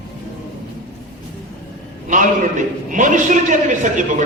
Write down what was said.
4 నుండి మనుషుల చేత విసర్జింపబడి.